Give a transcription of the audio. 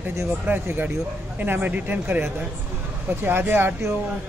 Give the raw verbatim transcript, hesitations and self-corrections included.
જે વપરાય છે ગાડીઓ એને અમે ડિટેન કર્યા હતા. પછી આજે આરટીઓ.